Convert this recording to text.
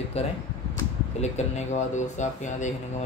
करें। क्लिक करने के बाद दोस्तों आपको यहाँ देखने को।